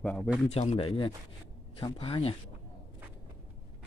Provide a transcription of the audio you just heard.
Vào bên trong để khám phá nha.